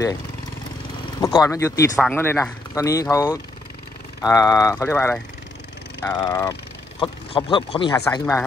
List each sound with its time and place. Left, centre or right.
1.4 s speech: centre